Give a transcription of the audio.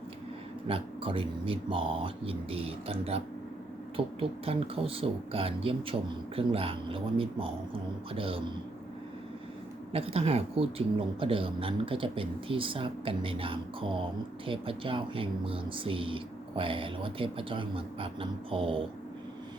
นครินทร์มีดหมอยินดีต้อนรับ ทุกท่านเข้าสู่การเยี่ยมชมเครื่องรางหรือว่ามีดหมอของหลวงพ่อเดิม และก็ถ้าหากพูดถึงหลวงพ่อเดิมนั้นก็จะเป็นที่ทราบกันในนามของเทพเจ้าแห่งเมืองสี่แควหรือว่าเทพเจ้าแห่งเมืองปากน้ำโพ